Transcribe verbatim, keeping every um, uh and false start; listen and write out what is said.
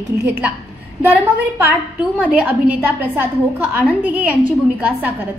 देखील घेतला. Dharmveer part two मध्ये अभिनेता प्रसाद ओक आनंद दिघे यांची भूमिका साकारत.